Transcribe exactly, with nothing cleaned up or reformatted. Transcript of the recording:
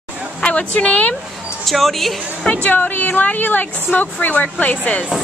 Hi, what's your name? Jody. Hi, Jody, and why do you like smoke-free workplaces?